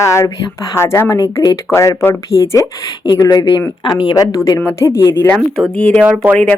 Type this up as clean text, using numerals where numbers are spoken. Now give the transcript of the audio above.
আর ভাজা, মানে গ্রেট করার পর ভেজে এগুলো আমি এবার দুধের মধ্যে দিয়ে দিলাম। তো দিয়ে দেওয়ার পরে।